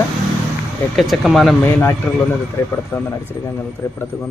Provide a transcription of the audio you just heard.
எக்கச்சக்கமான மெயின் ஆக்டர்கள் வந்து இந்த திரைப்படத்தில் வந்து நடிச்சிருக்காங்க. இந்த திரைப்படத்துக்கு வந்து.